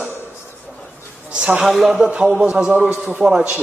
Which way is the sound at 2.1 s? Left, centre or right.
Centre.